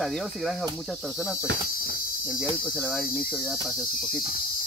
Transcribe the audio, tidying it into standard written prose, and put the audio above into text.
A Dios y gracias a muchas personas, pues el día de hoy pues se le va el inicio ya para hacer su pocito.